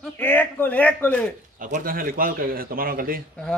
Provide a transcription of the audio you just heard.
¡École, école! Acuérdense el licuado que se tomaron aquel día. Ajá.